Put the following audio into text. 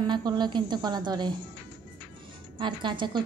রান্না করলেও কিন্তু গলা ধরে। আর কাঁচা।